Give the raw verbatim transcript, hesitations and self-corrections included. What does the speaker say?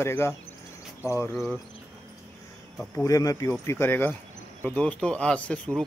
करेगा और पूरे में P O P करेगा। तो दोस्तों आज से शुरू।